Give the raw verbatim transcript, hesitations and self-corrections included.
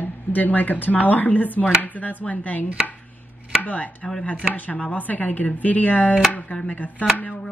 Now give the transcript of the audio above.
Didn't wake up to my alarm this morning, so that's one thing. But I would have had so much time. I've also got to get a video. I've got to make a thumbnail real